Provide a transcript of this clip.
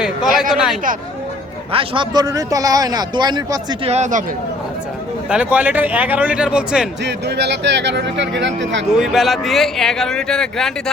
তলায় তো নাই। ভাই, সব গরুরই তলা হয় না, দোয়ানির পর চিটি হয়ে যাবে। আচ্ছা, তাহলে কয় লিটার? 11 লিটার বলছেন? জি, দুই বেলাতে 11 লিটার গ্যারান্টি থাকবে। দুই বেলা দিয়ে 11 লিটারের গ্যারান্টি।